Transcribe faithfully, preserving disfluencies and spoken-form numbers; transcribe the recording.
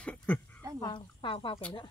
พาพาพาไปเนาะ.